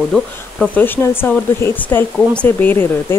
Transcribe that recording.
Professionals ಅವ್ರದ್ದು hair style ಕೋಮ್ಸೇ ಬೇರೆ ಇರುತ್ತೆ.